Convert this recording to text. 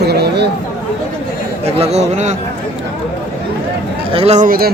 করা যাবে? 1 লাখও হবে না? 1 লাখ হবে দেন।